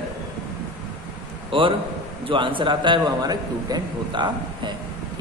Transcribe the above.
और जो आंसर आता है वो हमारा क्यूटेंट होता है।